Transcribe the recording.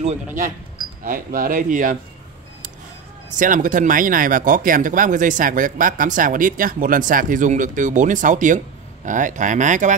Luôn cho nó nhanh. Đấy, và ở đây thì sẽ là một cái thân máy như này và có kèm cho các bác một cái dây sạc và các bác cắm sạc vào đít nhá. Một lần sạc thì dùng được từ 4 đến 6 tiếng. Đấy, thoải mái các bác.